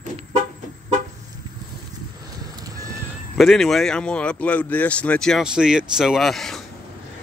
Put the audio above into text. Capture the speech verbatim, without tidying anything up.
But anyway, I'm gonna upload this and let y'all see it. So I.